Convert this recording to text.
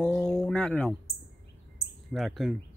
All night long. Raccoon.